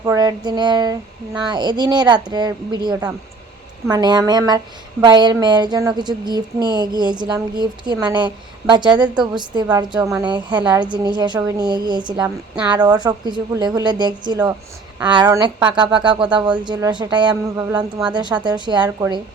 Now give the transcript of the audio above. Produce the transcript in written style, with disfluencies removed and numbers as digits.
পরের দিনের না, এদিনে রাত্রের ভিডিওটা। মানে আমি আমার ভাইয়ের মেয়ের জন্য কিছু গিফট নিয়ে গিয়েছিলাম। গিফট কি মানে বাচ্চাদের তো বুঝতেই পারছো, মানে খেলার জিনিস এসবই নিয়ে গিয়েছিলাম। আর ও সব কিছু খুলে খুলে দেখছিল আর অনেক পাকা পাকা কথা বলছিল, সেটাই আমি ভাবলাম তোমাদের সাথেও শেয়ার করি।